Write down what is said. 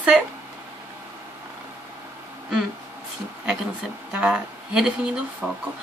Sim, é que eu não sei, tava redefinindo o foco.